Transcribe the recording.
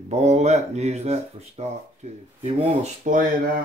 Boil that and use that for stock too. You want to splay it out.